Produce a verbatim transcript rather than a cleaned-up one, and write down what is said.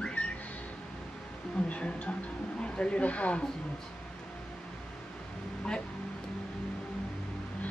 I'm sure to talk to him. The little prawn. No.